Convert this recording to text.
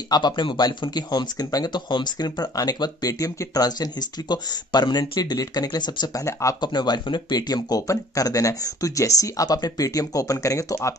आप अपने mobile phone की होम स्क्रीन पर आएंगे तो होम स्क्रीन पर आने के बाद पेटीएम की ट्रांजैक्शन हिस्ट्री को परमानेंटली डिलीट करने के लिए सबसे पहले आपको अपने मोबाइल फोन में पेटीएम को ओपन कर देना है। तो जैसे ही आप अपने पेटीएम को ओपन करेंगे तो आप।